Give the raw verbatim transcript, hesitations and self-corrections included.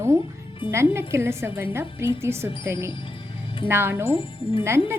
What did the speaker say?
ನನ್ನ ಕೆಲಸವನ್ನು ಪ್ರೀತಿಸುತ್ತೇನೆ. ನಾನು ನನ್ನ.